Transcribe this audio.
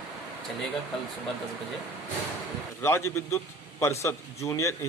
चलेगा कल सुबह 10 बजे। राज्य विद्युत परिषद जूनियर।